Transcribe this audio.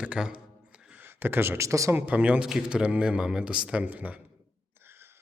Taka rzecz. To są pamiątki, które my mamy dostępne.